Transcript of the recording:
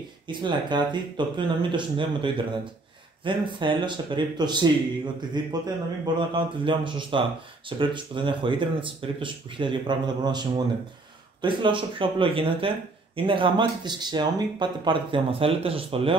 Ήθελα κάτι το οποίο να μην το συνδέω με το ίντερνετ. Δεν θέλω σε περίπτωση οτιδήποτε να μην μπορώ να κάνω τη δουλειά μου σωστά. Σε περίπτωση που δεν έχω ίντερνετ, σε περίπτωση που χίλια δύο πράγματα μπορούν να συμβούν. Το ήθελα όσο πιο απλό γίνεται. Είναι γαμάτι της Xiaomi, πάτε πάρτε τη άμα θέλετε, σας το λέω.